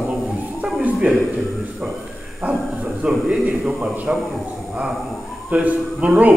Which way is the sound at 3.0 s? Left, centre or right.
Right.